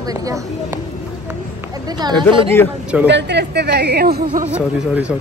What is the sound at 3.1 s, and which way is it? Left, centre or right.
Speech, right.